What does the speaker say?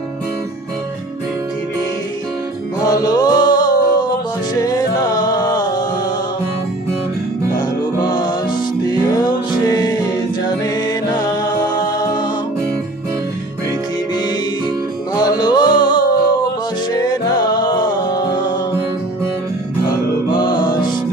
পৃথিবী ভালোবাসে না, ভালোবাসতেও সে জানে না। পৃথিবী ভালোবাসে না, ভালোবাসতে।